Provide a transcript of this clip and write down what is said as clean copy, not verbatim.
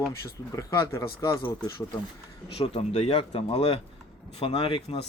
Вам щас тут брехати, розказувати, що там, да як там, але фонарик у нас.